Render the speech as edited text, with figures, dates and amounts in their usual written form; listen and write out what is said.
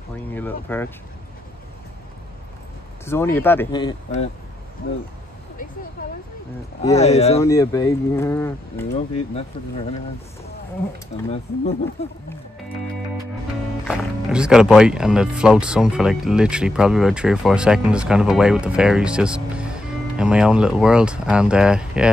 Tiny little perch. There's only a baby. No. Yeah, it's only a baby. Yeah. We won't be eating that for dinner anyways. I'm messing. I just got a bite and the float sunk for like literally probably about 3 or 4 seconds, just kind of away with the fairies, just in my own little world. And yeah.